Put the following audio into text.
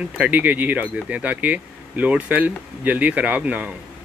30 kg ही रख देते हैं ताकि लोड सेल जल्दी ख़राब ना हो।